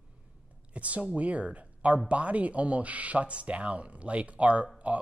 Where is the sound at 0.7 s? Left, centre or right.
Right.